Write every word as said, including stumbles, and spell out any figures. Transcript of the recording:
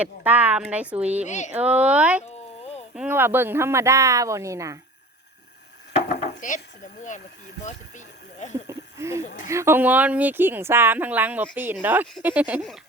ตามได้สุยเอ้ย โอ้ มึงว่าเบิ่งธรรมดาบ่นี่น่ะ เจ็ดสินะเมื่อนาทีมอสปีดเลย ของงอนมีขิงสามทางหลังบ่ปีนดอก